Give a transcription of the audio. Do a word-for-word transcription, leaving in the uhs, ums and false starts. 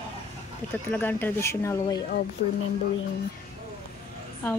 Ito talaga ang traditional way of remembering.